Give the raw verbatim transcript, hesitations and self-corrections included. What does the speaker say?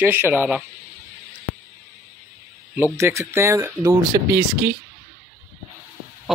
शरारा। लोग देख सकते हैं दूर से पीस की।